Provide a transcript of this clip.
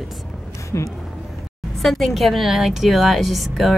Something Kevin and I like to do a lot is just go